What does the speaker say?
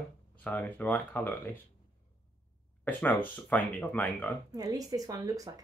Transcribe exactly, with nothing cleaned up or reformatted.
So it's the right colour at least. It smells faintly of mango. Yeah, at least this one looks like